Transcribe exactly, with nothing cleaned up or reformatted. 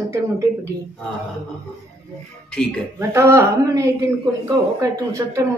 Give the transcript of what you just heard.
सत्तर टिप गई। हाँ हाँ हाँ ठीक है। बताओ हमने एक दिन कौन कहो कि तू सत्तर।